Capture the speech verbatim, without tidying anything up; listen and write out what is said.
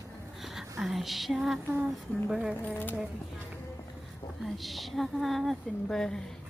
Aschaffenburg. Aschaffenburg.